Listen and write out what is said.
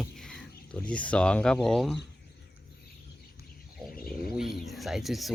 ตัวที่สองครับผม โอ้ยใสส